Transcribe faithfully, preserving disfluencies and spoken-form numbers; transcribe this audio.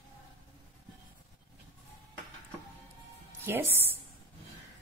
Yes.